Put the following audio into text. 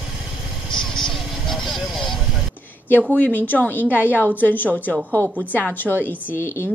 也呼吁民众应该要遵守酒后不驾车以及饮。